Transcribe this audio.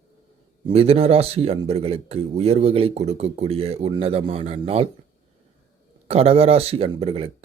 மிதுனராசி அன்பர்களுக்கு உயர்வுகளை கொடுக்கக்கூடிய உன்னதமான நாள். கடகராசி அன்பர்களுக்கு.